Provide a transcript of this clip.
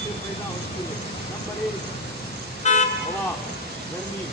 से पैदा होती है। नंबर 1 हवा, गर्मी।